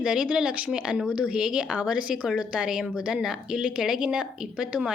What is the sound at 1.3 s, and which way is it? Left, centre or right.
Speech, right.